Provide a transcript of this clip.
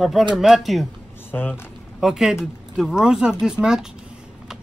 My brother Matthew. So, Okay, the rules of this match.